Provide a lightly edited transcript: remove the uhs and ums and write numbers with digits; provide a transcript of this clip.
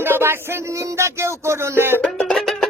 বাসের নিন্দা কেউ করো না।